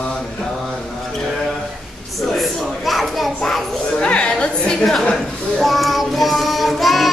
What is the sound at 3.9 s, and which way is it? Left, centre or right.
Music, left.